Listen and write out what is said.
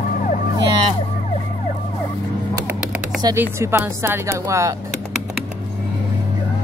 Yeah. So these two buttons sadly don't work.